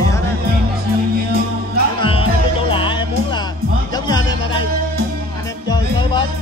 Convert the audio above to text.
Nhưng mà em đi chỗ lạ em muốn là giống như anh em ở đây, anh em chơi tới bến.